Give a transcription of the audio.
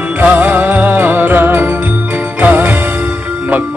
Aral at.